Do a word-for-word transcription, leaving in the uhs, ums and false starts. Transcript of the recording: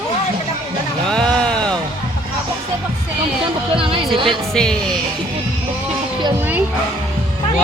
Wow. Si Petsi.